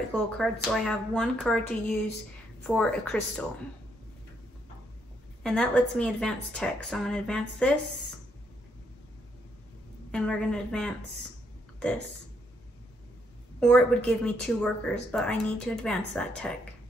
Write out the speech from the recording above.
Gold card, so I have one card to use for a crystal. And that lets me advance tech. So I'm going to advance this, and we're going to advance this. Or it would give me 2 workers, but I need to advance that tech.